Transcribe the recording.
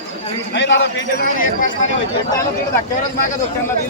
नाही दादा, पेंटे एक पाच नाही व्हायची. एक दादा दीड धक्क्यावरच मागत होत त्यांना.